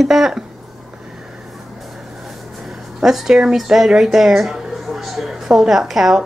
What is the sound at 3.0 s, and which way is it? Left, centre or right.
Speech, centre.